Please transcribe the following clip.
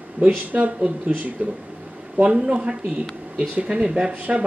বৈষ্ণব অধ্যুষিত। পণ্যহাটি, সেখানে ব্যবসা।